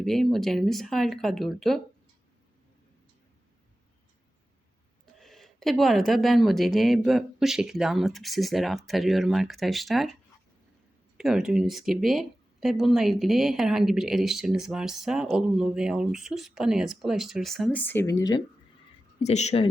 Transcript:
Gibi modelimiz harika durdu. Ve bu arada ben modeli bu şekilde anlatıp sizlere aktarıyorum arkadaşlar. Gördüğünüz gibi ve bununla ilgili herhangi bir eleştiriniz varsa olumlu veya olumsuz bana yazıp ulaştırırsanız sevinirim. Bir de şöyle.